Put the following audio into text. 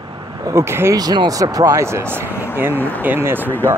Occasional surprises in this regard.